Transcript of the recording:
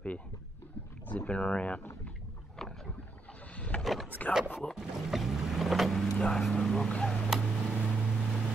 Here, zipping around. Let's go have a look. Go for a look.